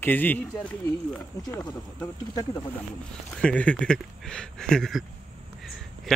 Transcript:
KG? 2-4 KG ହେଇଯିବା। ଉଞ୍ଚେ ଦେଖ, ଦେଖ, ଦେଖ, ଟିକେ ଟାକି ଦେଖ ଜାମୁ।